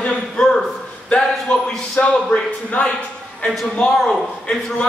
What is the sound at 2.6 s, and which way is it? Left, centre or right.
Speech, left.